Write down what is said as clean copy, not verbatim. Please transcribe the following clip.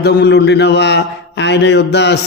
అద్దములుండినవా? ఆయన యొద్ద.